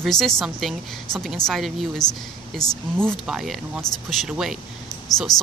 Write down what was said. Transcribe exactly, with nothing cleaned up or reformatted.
Resist something, something inside of you is, is moved by it and wants to push it away. So, so.